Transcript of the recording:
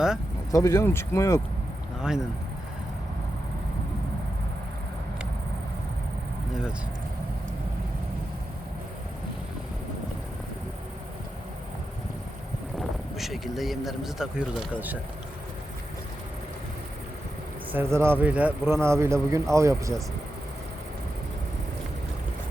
Ha? Tabii canım, çıkma yok. Aynen. Evet. Bu şekilde yemlerimizi takıyoruz arkadaşlar. Serdar abiyle, Burhan abiyle bugün av yapacağız.